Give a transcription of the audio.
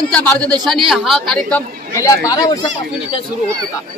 मार्गदर्शनाने हा कार्यक्रम गेल्या 12 वर्षापासून इथे सुरू होत होता.